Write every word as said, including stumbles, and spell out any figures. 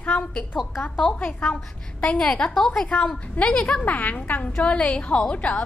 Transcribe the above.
Không, kỹ thuật có tốt hay không, tay nghề có tốt hay không. Nếu như các bạn cần Jolie hỗ trợ.